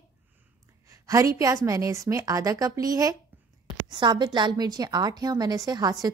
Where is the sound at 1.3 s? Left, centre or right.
Centre.